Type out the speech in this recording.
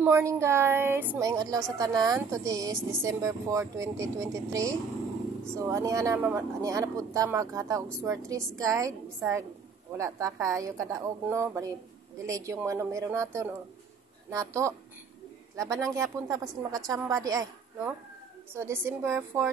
Morning, guys! Maayong adlaw sa tanan. Today is December 4, 2023. So ani ana pud ta maghatag og Swertres guide bisag wala ta kayo kadaog, no. Bali delayed yung mga numero nato, no. Nato. Laban lang gyapon ta basin makachamba di ay, no. So December 4.